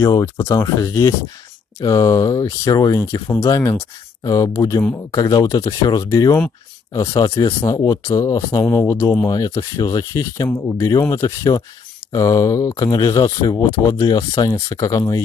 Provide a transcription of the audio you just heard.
Потому что здесь херовенький фундамент. Будем, когда вот это все разберем, соответственно, от основного дома это все зачистим, уберем это все. Канализацию вот воды останется, как оно и